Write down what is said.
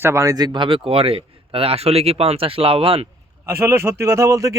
বাণিজ্যিকভাবে করে, তাহলে আসলে কি পান চাষ লাভবান? আসলে সত্যি কথা বলতে কি।